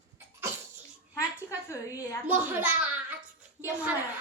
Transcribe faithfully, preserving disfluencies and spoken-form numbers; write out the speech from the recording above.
হ্যাঁ, ঠিক আছে, এই এত মহারাজ। কে মহারাজ?